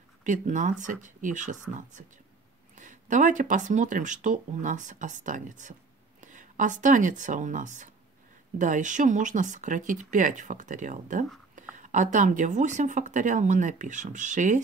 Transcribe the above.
15 и 16. Давайте посмотрим, что у нас останется. Останется у нас, да, еще можно сократить 5 факториал, да? А там, где 8 факториал, мы напишем 6.